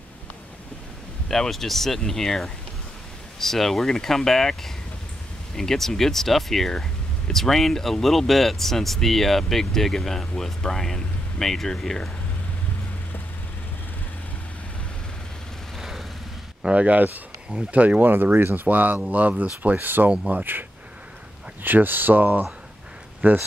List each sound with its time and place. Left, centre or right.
1.3 s speech: centre
15.8 s a sound: centre
16.7 s speech: right
18.0 s speech: right
21.6 s speech: right